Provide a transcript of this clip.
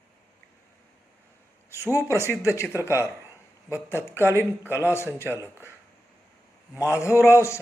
सुप्रसिद्ध चित्रकार व तत्कालीन कला संचालक माधवराव.